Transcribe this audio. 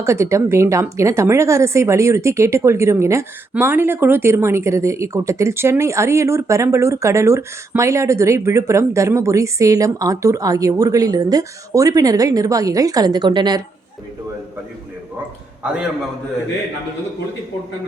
திட்டம் வேண்டாம் என தமிழக அரசை வலியுறுத்தி கேட்டுக்கொள்கிறோம் என மாநில குழு தீர்மானிக்கிறது. இக்கூட்டத்தில் சென்னை, அரியலூர், பெரம்பலூர், கடலூர், மயிலாடுதுறை, விழுப்புரம், தருமபுரி, சேலம், ஆத்தூர் ஆகிய ஊர்களிலிருந்து உறுப்பினர்கள், நிர்வாகிகள் கலந்து கொண்டனர். பதிவு பண்ணியிருக்கோம். அதையும் நம்ம வந்து இது நம்ம வந்து கொளுத்தி போட்டோம்னு.